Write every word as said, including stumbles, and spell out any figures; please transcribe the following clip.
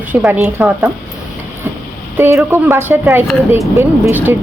বানিয়ে খাওয়াতাম। তো এরকম বাসায় ট্রাই করে দেখবেন বৃষ্টির।